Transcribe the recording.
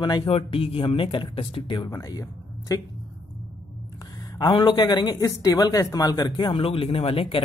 बनाई है और टी की हमने कैरेक्टरिस्टिक टेबल बनाई है। ठीक, अब हम लोग क्या करेंगे, इस टेबल का इस्तेमाल करके हम लोग लिखने वाले हैं।